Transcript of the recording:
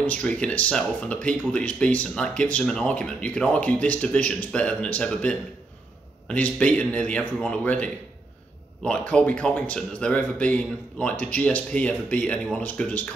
Streak in itself, and the people that he's beaten, that gives him an argument. You could argue this division's better than it's ever been. And he's beaten nearly everyone already. Like Colby Covington, has there ever been, like, did GSP ever beat anyone as good as